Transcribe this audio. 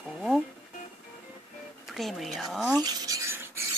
프레임을요.